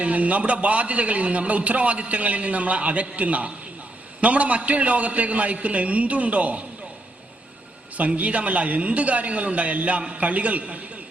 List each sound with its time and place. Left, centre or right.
0.0 s a man's voice: right
7.9 s a man's voice: right